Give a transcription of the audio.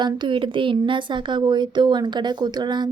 ಅಂತೂ ಹಿಡ್ದು ಇನ್ನೂ ಸಾಕಾಗೋಯಿತು. ಒಂದು ಕಡೆ ಕೂತ್ಕೊಳ್ಳೋಣ.